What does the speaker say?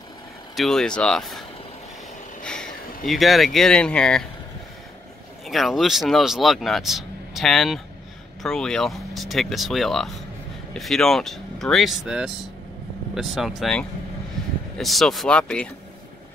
Dually's off. You gotta get in here. You gotta loosen those lug nuts. 10 per wheel to take this wheel off. If you don't brace this with something, it's so floppy.